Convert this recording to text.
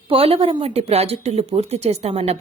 పోలవరం వంటి ప్రాజెక్టులు పూర్తి చేస్తామన్న.